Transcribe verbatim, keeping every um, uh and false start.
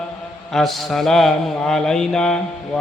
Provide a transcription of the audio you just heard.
আসসালামু আলাইনা।